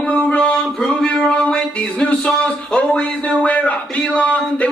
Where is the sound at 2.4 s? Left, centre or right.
Centre.